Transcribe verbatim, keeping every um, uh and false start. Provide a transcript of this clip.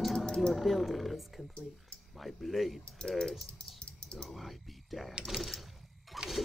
Your building is complete. My blade thirsts, though I be damned.